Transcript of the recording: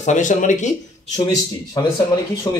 Summation মানে কি? সমষ্টি। সামেশন মানে কি? সমষ্টি।